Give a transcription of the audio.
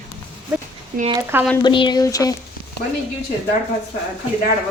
ને ખાવાનું બની રહ્યું છે. બની ગયું છે દાળ ભાત, ખાલી દાળ.